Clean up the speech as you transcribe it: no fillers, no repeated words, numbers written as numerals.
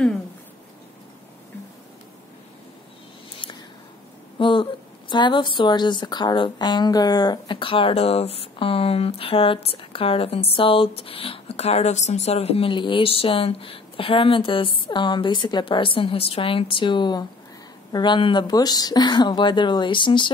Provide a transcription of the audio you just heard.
Well, Five of Swords is a card of anger, a card of hurt, a card of insult, a card of some sort of humiliation. The Hermit is basically a person who's trying to run in the bush, avoid the relationship.